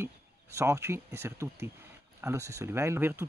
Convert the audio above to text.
Soci, essere tutti allo stesso livello, avere tutti.